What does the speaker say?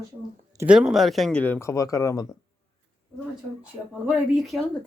Gidelim ama erken gelelim. Hava kararmadan. O zaman çabuk şey yapalım. Orayı bir yıkayalım da.